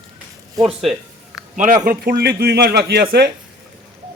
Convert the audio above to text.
পড়ছে, মানে এখন ফুললি 2 মাস বাকি আছে।